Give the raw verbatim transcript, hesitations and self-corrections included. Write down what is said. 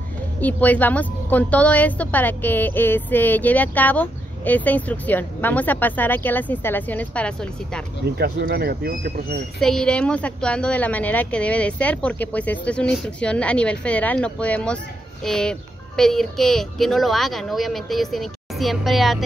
Y pues vamos con todo esto para que eh, se lleve a cabo esta instrucción. Vamos a pasar aquí a las instalaciones para solicitarlo. ¿Y en caso de una negativa, qué procede? Seguiremos actuando de la manera que debe de ser, porque pues esto es una instrucción a nivel federal, no podemos eh, pedir que, que no lo hagan. Obviamente ellos tienen que siempre ha